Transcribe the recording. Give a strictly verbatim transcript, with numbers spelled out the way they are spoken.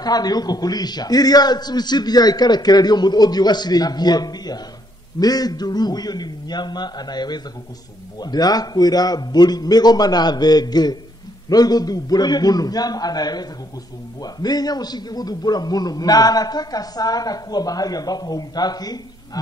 Kani huko kulisha. Iria cithiaga ikarekererio mũthĩ ũthiĩ ũgacirĩithie. Nakwambia Nĩ njũru. Huyo ni mnyama anayeweza kukusumbua. Ndĩrakwĩra mbũri mĩgoma na thenge no igũthumbũre Huyo ni mũno. mnyama anayeweza kukusumbua. Nĩ nyamũ cingĩgũthumbũra mũno Na mũno. anataka sana kuwa mahali ambapo humtaki.